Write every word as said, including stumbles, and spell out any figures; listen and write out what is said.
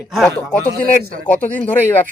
কত কতদিনের কতদিন ধরে এই ব্যবসা?